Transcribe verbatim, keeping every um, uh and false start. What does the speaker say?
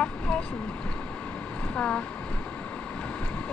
Station. For.